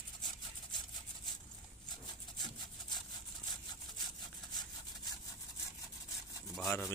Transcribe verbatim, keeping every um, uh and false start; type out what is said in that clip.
बाहर हमें।